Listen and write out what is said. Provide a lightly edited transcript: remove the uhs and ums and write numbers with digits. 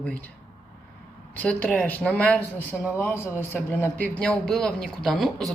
Це треш, намерзлася, налазилася, блін, на півдня убила в нікуди. Ну,